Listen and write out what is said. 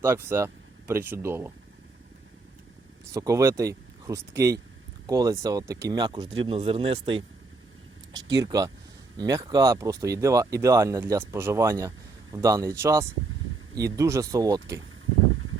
Так все причудово. Соковитий, хрусткий, колеться отакий м'якуш дрібнозернистий, шкірка м'яка, просто ідеальна для споживання в даний час і дуже солодкий.